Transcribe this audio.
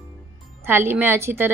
थाली में अच्छी तरह।